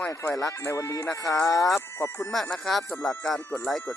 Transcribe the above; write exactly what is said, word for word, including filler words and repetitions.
อยคอยรักในวันนี้นะครับ ขอบคุณมากนะครับสำหรับการกดไลค์กด